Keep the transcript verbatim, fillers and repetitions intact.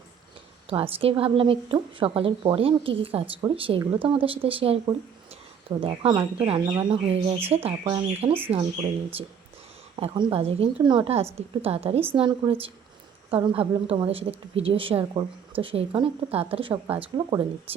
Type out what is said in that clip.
তো আজকে ভাবলাম একটু সকালের পরে আমি কী কী কাজ করি সেইগুলো তোমাদের সাথে শেয়ার করি। তো দেখো আমার কিন্তু রান্নাবান্না হয়ে গেছে, তারপর আমি এখানে স্নান করে নিয়েছি। এখন বাজে কিন্তু নটা, আজকে একটু তাড়াতাড়ি স্নান করেছি, কারণ ভাবলাম তোমাদের সাথে একটু ভিডিও শেয়ার করব, তো সেই কারণে একটু তাড়াতাড়ি সব কাজগুলো করে নিচ্ছি।